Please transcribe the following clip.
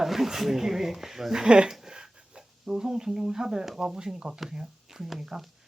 왠지 느낌이. 맞아요. 노송 전용샵에 와보시니까 어떠세요? 분위기가?